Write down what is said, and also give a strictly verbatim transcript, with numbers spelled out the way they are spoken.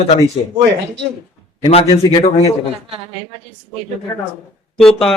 চালিয়েছে, এমার্জেন্সি গেটও ভেঙেছে। হ্যাঁ হ্যাঁ, এমার্জেন্সি গেটও ভেঙেছে। তো তা।